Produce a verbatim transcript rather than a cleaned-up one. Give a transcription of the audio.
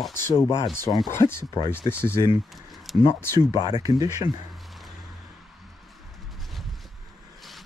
Not so bad, so I'm quite surprised this is in not too bad a condition.